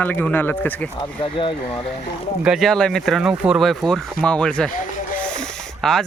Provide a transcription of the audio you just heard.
घेऊन आलात कसं काय? आज गजा घेऊन आलो. गजा आलाय मित्रांनो, 4x4 मावळचा आहे आज.